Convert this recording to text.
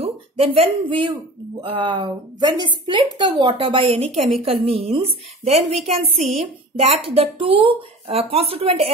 Then when we split the water by any chemical means, then we can see that the two constituent